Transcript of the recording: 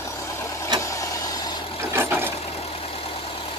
(no speech)